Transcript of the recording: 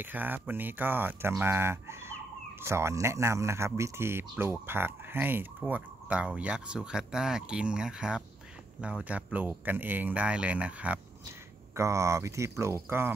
ครับวันนี้ก็จะมา สอนแนะนำนะครับ วิธีปลูกผักให้พวกเต่ายักษ์ซูคาต้ากินนะครับ เราจะปลูกกันเองได้เลยนะครับ ก็วิธีปลูกก็